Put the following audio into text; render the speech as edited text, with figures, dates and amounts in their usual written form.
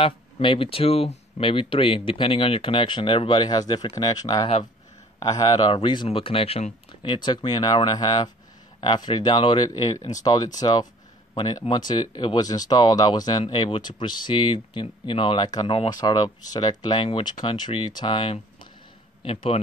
Maybe 2, maybe 3, depending on your connection. Everybody has different connection. I had a reasonable connection, and it took me an hour and a half. After it downloaded, it installed itself. Once it was installed, I was then able to proceed, like a normal startup, select language, country, time, input.